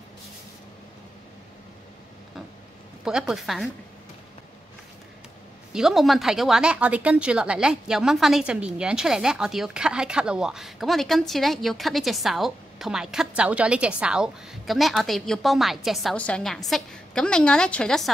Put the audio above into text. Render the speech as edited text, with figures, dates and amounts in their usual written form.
撥一撥粉。如果冇問題嘅話呢，我哋跟住落嚟呢，又掹翻呢隻綿羊出嚟呢，我哋要 cut 一 cut 咯喎。咁我哋今次呢，要 cut 呢隻手，同埋 cut 走咗呢隻手。咁呢，我哋要幫埋隻手上顏色。咁另外呢，除咗手。